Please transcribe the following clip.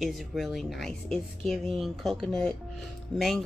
Is really nice. It's giving coconut mango.